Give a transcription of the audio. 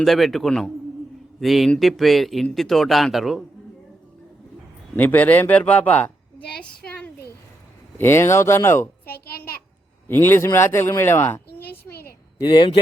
ముందే పెట్టుకున్నాం. ఇది ఇంటి తోట అంటారు. నీ పేరు ఏం పేరు పాప? జశ్వంతి. ఏం చదువుతున్నావు? Second. English media, Telugu మీడియమా? English medium. ఇది ఏం?